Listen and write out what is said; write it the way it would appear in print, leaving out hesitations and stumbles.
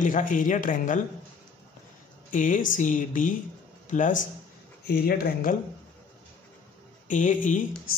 लिखा area triangle ACD plus area triangle AEC।